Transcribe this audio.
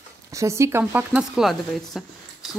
Шасси компактно складывается.